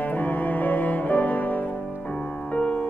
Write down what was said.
(no speech)